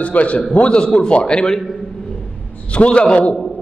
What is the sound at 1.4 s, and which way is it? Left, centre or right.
Speech, centre.